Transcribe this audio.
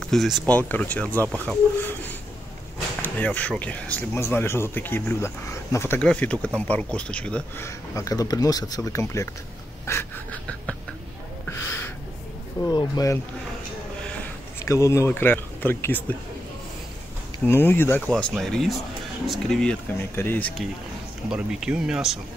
Кто здесь спал, короче, от запаха. Я в шоке. Если бы мы знали, что за такие блюда. На фотографии только там пару косточек, да? А когда приносят, целый комплект. Oh, man. С голодного края, тракисты. Ну, еда классная. Рис с креветками, корейский барбекю, мясо.